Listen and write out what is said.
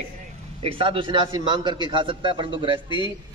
एक साधु सन्यासी मांग करके खा सकता है, परंतु गृहस्थी।